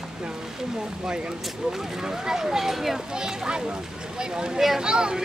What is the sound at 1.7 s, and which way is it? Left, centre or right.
Speech, centre.